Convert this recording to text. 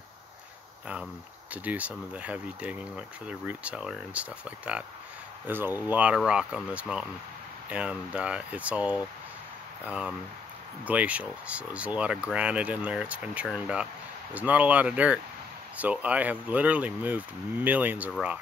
To do some of the heavy digging, like for the root cellar and stuff like that. There's a lot of rock on this mountain, and it's all glacial, so there's a lot of granite in there. It's been turned up. There's not a lot of dirt, so I have literally moved millions of rock.